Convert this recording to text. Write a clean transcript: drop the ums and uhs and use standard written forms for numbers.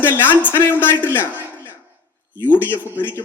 ലാഞ്ചന ഉണ്ടായിട്ടില്ല. UDF ഭരിക്കും.